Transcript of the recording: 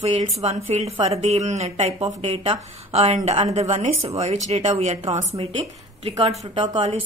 Fields, one field for the type of data and another one is which data we are transmitting. Record protocol is